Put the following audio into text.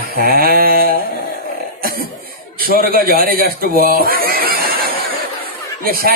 स्वर्ग झरे जस्तो भयो। यो।